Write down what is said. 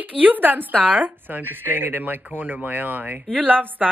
You've done star. So I'm just doing it in my corner of my eye. You love star.